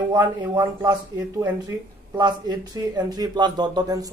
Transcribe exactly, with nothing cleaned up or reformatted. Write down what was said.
one A one plus A two N three plus A three N three plus dot dot and.